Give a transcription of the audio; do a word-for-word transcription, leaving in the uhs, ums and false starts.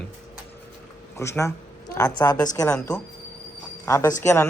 कृष्णा, आजचा अभ्यास केला ना तू? अभ्यास केला ना?